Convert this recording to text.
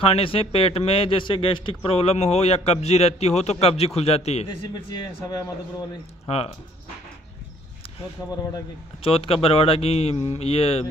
खाने से पेट में जैसे गैस्ट्रिक प्रॉब्लम हो या कब्जी रहती हो तो कब्जी खुल जाती है। देसी मिर्ची है सवाई माधोपुर वाली। हाँ, चौथ का बरवाड़ा की। चौथ का बरवाड़ा की ये।